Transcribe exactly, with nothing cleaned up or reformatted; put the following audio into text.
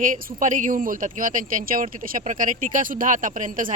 हे सुपारी घेऊन बोलतात किंवा त्यां- त्यांच्यावरती तशा प्रकारे टीकासुद्धा आतापर्यंत झाली.